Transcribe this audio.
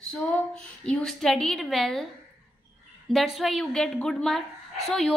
So you studied well, that's why you get good mark. So.